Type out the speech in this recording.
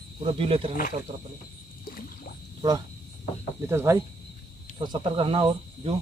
पूरा व्यू लेते रहना चारों तरफ। थोड़ा नितेश भाई थोड़ा सतर्क रहना और व्यू।